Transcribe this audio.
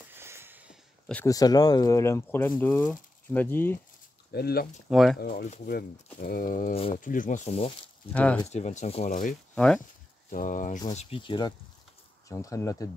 Parce que celle-là, elle a un problème de... Tu m'as dit? Elle là. Ouais. Alors le problème, tous les joints sont morts. Il est resté 25 ans à l'arrêt. Ouais. T'as un joint spi qui est là, qui entraîne la tête.